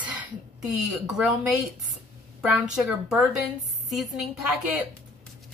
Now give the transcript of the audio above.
The Grill Mates brown sugar bourbon seasoning packet.